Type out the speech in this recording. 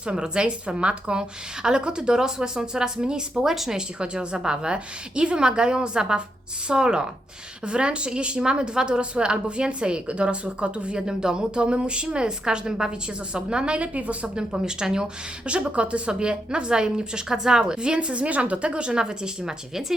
Rodzeństwem, matką, ale koty dorosłe są coraz mniej społeczne, jeśli chodzi o zabawę i wymagają zabaw solo. Wręcz jeśli mamy dwa dorosłe albo więcej dorosłych kotów w jednym domu, to my musimy z każdym bawić się z osobna, najlepiej w osobnym pomieszczeniu, żeby koty sobie nawzajem nie przeszkadzały. Więc zmierzam do tego, że nawet jeśli macie więcej